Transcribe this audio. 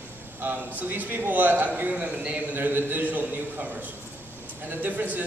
So these people, I'm giving them a name, and they're the digital newcomers. And the difference is